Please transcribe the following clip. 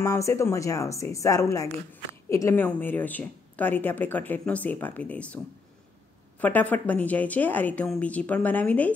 આવશે તો મજા આવશે, સારું લાગે, એટલે મેં ઉમેર્યો છે. તો આ રીતે આપણે કટલેટનો શેપ આપી દઈશું. ફટાફટ બની જાય છે. આ રીતે હું બીજી પણ બનાવી દઈશ.